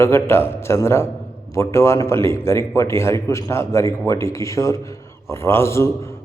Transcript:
బుడగట్ట Chandra, బొట్టవానిపల్లి Garikapati Harikrishna, Garikapati Kishore, Raju.